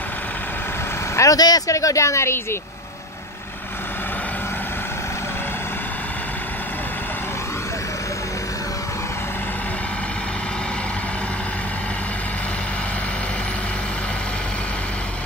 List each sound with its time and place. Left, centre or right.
1.1 s speech: left